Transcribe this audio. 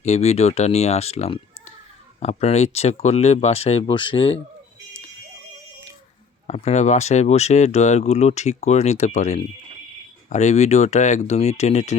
এই ভিডিওটা নিয়ে আসলাম। আপনারা ইচ্ছা করলে বাসায় বসে ড্রয়ারগুলো ঠিক করে নিতে পারেন। আর এই ভিডিওটা একদমই টেনে টেনে।